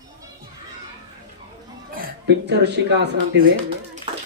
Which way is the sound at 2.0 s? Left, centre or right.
Right.